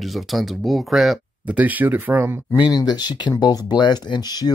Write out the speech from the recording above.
Of tons of bullcrap that they shielded from, meaning that she can both blast and shield.